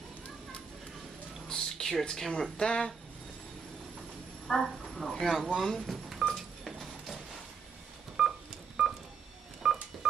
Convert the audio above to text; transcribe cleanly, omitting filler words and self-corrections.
Security camera up there. First floor. Here one.